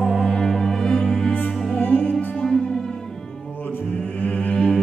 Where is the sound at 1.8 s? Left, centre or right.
Left.